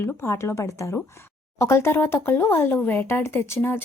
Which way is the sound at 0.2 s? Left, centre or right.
Left.